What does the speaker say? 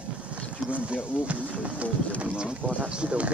You won't be able to walk for 3/4 of a mile. Well, that's still.